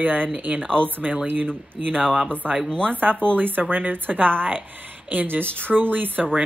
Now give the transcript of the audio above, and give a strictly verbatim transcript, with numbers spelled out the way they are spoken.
And, and ultimately, you, you know, I was like, once I fully surrendered to God and just truly surrender.